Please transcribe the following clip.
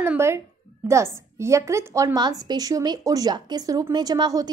Number 10, यकृत और मांसपेशियों में ऊर्जा किस रूप में जमा होती?